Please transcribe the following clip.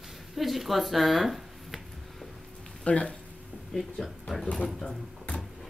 藤子さん、あら、りっちゃん、あれどこ行ったの？